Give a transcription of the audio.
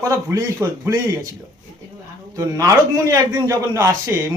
কথা ভুলেই গেছিল। তো নারদ মুনি একদিন যখন আসে।